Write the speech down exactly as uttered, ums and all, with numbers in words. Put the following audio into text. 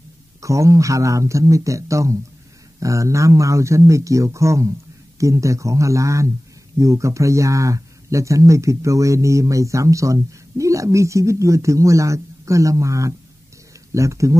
ของฮารามฉันไม่แตะต้อง น้ำเมาฉันไม่เกี่ยวข้องกินแต่ของฮาลาลอยู่กับภรรยาและฉันไม่ผิดประเวณีไม่ซ้ำซ้อนนี่แหละมีชีวิตอยู่ถึงเวลาก็ละหมาด และถึง